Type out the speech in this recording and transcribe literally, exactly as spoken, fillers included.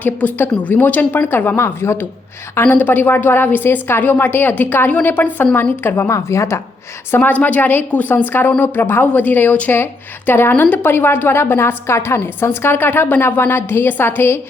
પાઠ્યપુસ્તકનું વિમોચન પણ કરવામાં આવ્યું હતું. આનંદ પરિવાર દ્વારા વિશેષ કાર્યો માટે અધિકારીઓને પણ સન્માનિત કરવામાં આવ્યા હતા. સમાજમાં જ્યારે કુસંસ્કારોનો પ્રભાવ વધી રહ્યો છે, ત્યારે આનંદ પરિવાર દ્વારા બનાસકાંઠાને સંસ્કારકાંઠા બનાવવાના ધ્યેય સાથે.